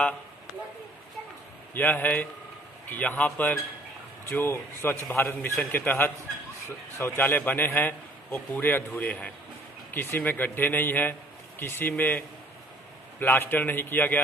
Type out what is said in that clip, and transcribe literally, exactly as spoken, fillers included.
यह है कि यहाँ पर जो स्वच्छ भारत मिशन के तहत शौचालय बने हैं वो पूरे अधूरे हैं। किसी में गड्ढे नहीं हैं, किसी में प्लास्टर नहीं किया गया।